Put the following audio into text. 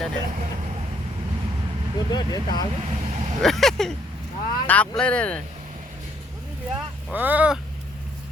เนี่ย พูดเด้อเดี๋ยวตาย ตับเลยเนี่ย มันไม่เหลือ โอ้